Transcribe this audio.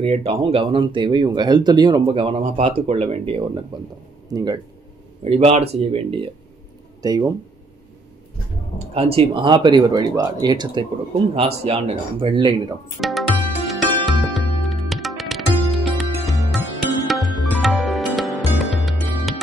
Create ஆகும். கவனம் தேவை. உங்கள் ஹெல்த்துலேயும் ரொம்ப கவனமாக பார்த்து கொள்ள வேண்டிய ஒரு நிர்பந்தம். நீங்கள் வழிபாடு செய்ய வேண்டிய தெய்வம் காஞ்சி மகாபெரியவர் வழிபாடு ஏற்றத்தை கொடுக்கும். ராசியா நிறம் வெள்ளை நிறம்.